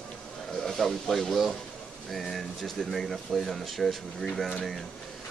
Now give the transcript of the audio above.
I thought we played well and just didn't make enough plays on the stretch with rebounding and